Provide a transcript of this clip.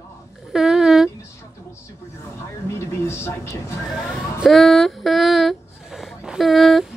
Indestructible superhero hired me to be his sidekick.